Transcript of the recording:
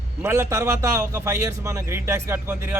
మళ్ళీ తర్వాత ఒక 5 ఇయర్స్ మనం గ్రీన్ ట్యాక్స్ కట్టుకొని తిరగాల్సి.